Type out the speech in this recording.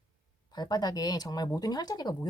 발바닥에 정말 모든 혈자리가 모여.